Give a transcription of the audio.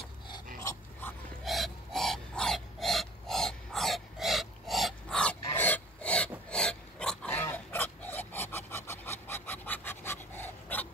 (no speech)